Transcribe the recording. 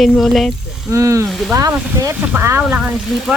Mo ulit. Di ba? Masakit sa paa, wala kang slipper.